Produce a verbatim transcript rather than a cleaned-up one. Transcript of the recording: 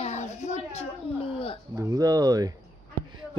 Vua chúa lửa. Đúng rồi.